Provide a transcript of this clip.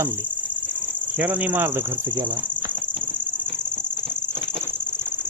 आणले. ह्याला नाही अर्धा खर्च केला.